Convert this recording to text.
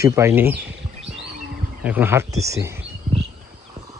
পাইনি, এখন হাঁটতেছি।